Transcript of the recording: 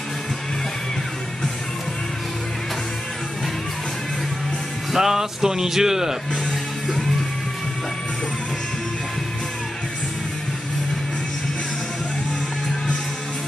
ラスト20。